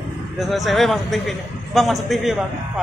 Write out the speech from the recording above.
Udah selesai, weh, masuk TV nih. Bang, masuk TV, Bang.